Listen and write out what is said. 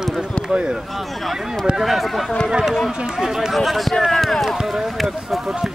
2-1. No nie, bo jak ja mam potem wieczorem, jak Sokoci.